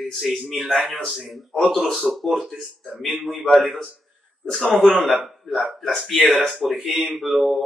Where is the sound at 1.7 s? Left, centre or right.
Centre.